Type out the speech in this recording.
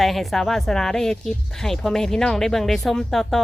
ให้สาวาสนาได้เฮ็ดคลิปให้พ่อแม่พี่น้องได้เบิ่งได้ชมต่อๆ